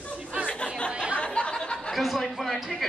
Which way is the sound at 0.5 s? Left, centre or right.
Left.